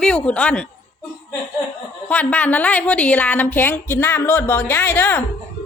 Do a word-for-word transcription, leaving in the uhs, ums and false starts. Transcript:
วิวคุณอ้อน ฮอดบ้านละไล่พอดีลาน้ำแข็งกินน้ำโลดบอกยายเด้อ